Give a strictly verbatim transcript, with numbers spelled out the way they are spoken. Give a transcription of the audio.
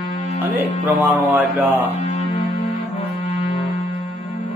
અનેક પ્રમાણો આપ્યા.